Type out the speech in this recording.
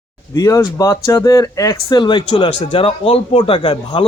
Viewers, বাচ্চাদের Excel bike চলে আসছে, যারা অল্প টাকায় ভালো।